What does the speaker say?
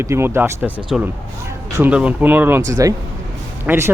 ইতিমধ্যে আসতেছে। চলুন সুন্দরবন 15 লঞ্চে যাই। এর সাথে।